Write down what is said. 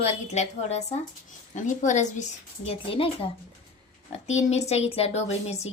वर घेतला थोडासा आणि ही फरसबी घेतली नाही का. 3 मिरच्या घेतल्या, ढोबळी मिरची.